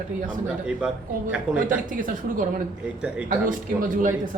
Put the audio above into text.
আমরা এবার এখন কয় তারিখ থেকে স্যার শুরু করো, মানে এইটা আগস্ট কিংবা জুলাইতে?